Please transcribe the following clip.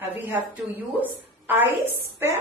We have to use ice pen.